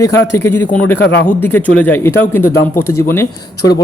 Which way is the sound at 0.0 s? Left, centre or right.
Centre.